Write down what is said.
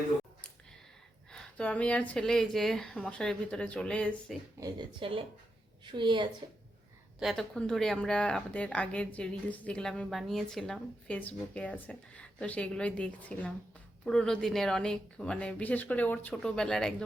তো আমি আর ছেলে এই যে মশারির ভিতরে চলে এসেছি। এই যে ছেলে শুয়ে আছে। তো এতক্ষণ ধরে আমরা আমাদের আগের যে রিলস যেগুলো আমি বানিয়েছিলাম ফেসবুকে আছে, তো সেগুলোই দেখছিলাম। পুরোনো দিনের অনেক, মানে বিশেষ করে ওর ছোটোবেলার একদম।